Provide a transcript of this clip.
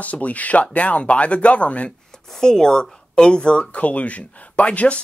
Possibly shut down by the government for overt collusion. By just